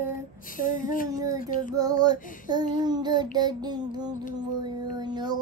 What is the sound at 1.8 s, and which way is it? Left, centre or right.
Child singing, centre.